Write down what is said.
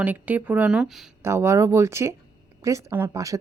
অনেকটাই পুরানো, তাও আরও বলছি প্লিজ আমার পাশে।